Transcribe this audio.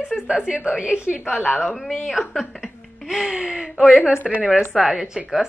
Se está haciendo viejito al lado mío. Hoy es nuestro aniversario, chicos.